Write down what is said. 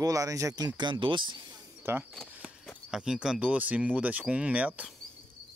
Laranja Kinkan doce, tá? A Kinkan doce mudas com 1 metro.